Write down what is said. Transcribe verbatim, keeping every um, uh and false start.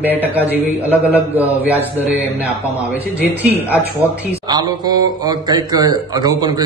બે ટકા જેવી અલગ અલગ વ્યાજ દરે એમને આપવામાં આવે છે, જેથી આ છ થી આ લોકો અ, કંઈક અગાઉ પણ.